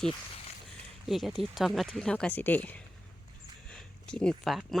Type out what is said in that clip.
อีกอาทิตย์ 2 อาทิตย์เฮาก็สิได้กินฝากม